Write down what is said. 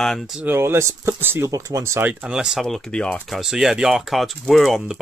And so let's put the steelbook to one side and let's have a look at the art cards. So yeah, the art cards were on the